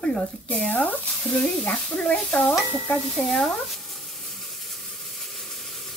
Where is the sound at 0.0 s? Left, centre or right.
Left.